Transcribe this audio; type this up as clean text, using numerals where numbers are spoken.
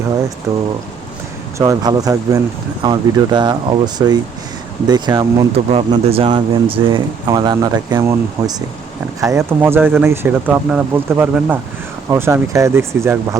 হয়। তো সবাই ভালো থাকবেন। আমার ভিডিওটা অবশ্যই দেখে মন্তব্য আপনাদের জানাবেন যে আমার রান্নাটা কেমন হয়েছে। আর খাইয়া তো মজা হয়েছে নাকি সেটা তো আপনারা বলতে পারবেন না, অবশ্য আমি খাইয়া দেখছি যাক ভালো।